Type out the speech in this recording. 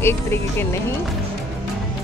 एक तरीके के नहीं।